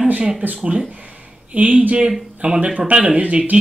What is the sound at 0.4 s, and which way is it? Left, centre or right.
Speech, right.